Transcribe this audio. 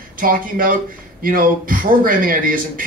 Talking about, you know, programming ideas and